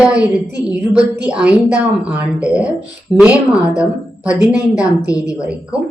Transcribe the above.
2025ஆம் ஆண்டு மே மாதம் 15ஆம் தேதி வரைக்கும்.